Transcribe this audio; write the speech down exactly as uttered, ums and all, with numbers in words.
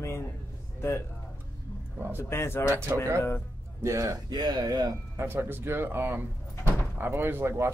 I mean, the the bands I recommend are Yeah. Yeah, yeah. Matt Toka's good. Um, I've always like watched.